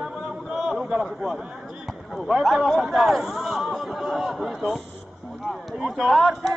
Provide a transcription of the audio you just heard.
Allungala se puoi. Oh, vai a saltare. Hai visto? Hai visto?